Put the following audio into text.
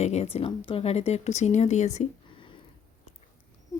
গিয়েছিলাম। তরকারিতে একটু চিনিও দিয়েছি।